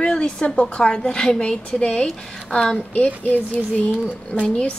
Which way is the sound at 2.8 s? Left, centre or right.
Left.